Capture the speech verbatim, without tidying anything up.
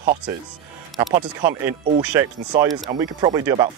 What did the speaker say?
Putters. Now putters come in all shapes and sizes, and we could probably do about